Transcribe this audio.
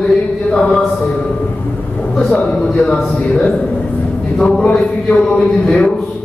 O dia estava nascendo. Coisa linda o dia nascer, né? Então glorifique o nome de Deus.